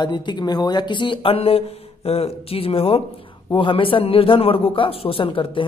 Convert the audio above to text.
राजनीतिक में हो या किसी अन्य चीज में हो, वो हमेशा निर्धन वर्गों का शोषण करते हैं।